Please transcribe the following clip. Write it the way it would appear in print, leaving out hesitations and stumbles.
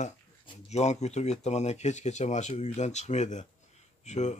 Jon kuydirib ertamandan kechgacha mana shu uydan chiqmaydi. Shu.